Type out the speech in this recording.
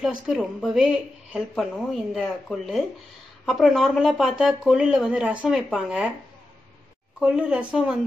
லாஸ்க்கு ரொம்பவே ஹெல்ப் பண்ணும் இந்த கொள்ளு. அப்புறம் நார்மலாக பார்த்தா கொள்ளில் வந்து ரசம் வைப்பாங்க. கொள்ளு ரசம் வந்து.